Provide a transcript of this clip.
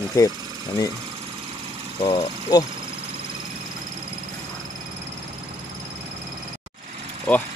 รุงเทพอันนี้ ก็โอ้